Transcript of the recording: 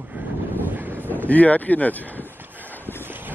Hier heb je het.